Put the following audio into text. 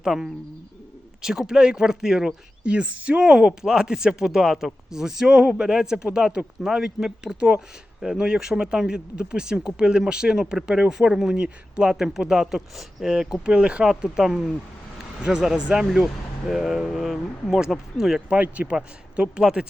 Там, чи купляє квартиру, і з цього платиться податок. З усього береться податок. Навіть ми про то, ну, якщо ми там, допустимо, купили машину, при переоформленні платимо податок, купили хату, там вже зараз землю можна, ну, як пай, типа, то платиться.